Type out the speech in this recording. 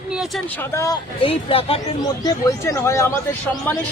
নিয়েছেন সাদা এই প্ল্যাকার্ডের মধ্যে বলছেন হয় আমাদের সম্মানের।